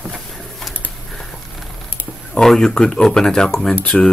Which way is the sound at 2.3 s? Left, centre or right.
Centre.